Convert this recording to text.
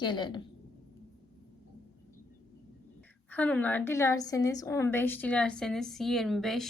Gelelim. Hanımlar, dilerseniz 15, dilerseniz 25.